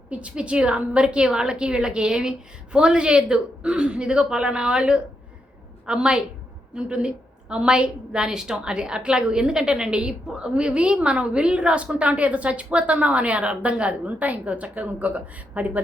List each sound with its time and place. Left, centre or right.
0.1 s a woman's voice: right